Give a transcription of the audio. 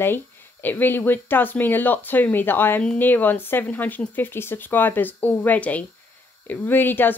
It really does mean a lot to me that I am near on 750 subscribers already. It really does.